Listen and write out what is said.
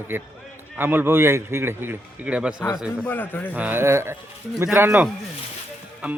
अमोल भाऊ या इकडे, इकडे, इकडे, बस बस इथं. बोला थोडे. हा, मित्रांनो.